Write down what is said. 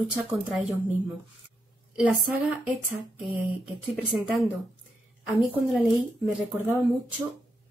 Lucha contra ellos mismos. La saga esta que estoy presentando, a mí cuando la leí me recordaba mucho.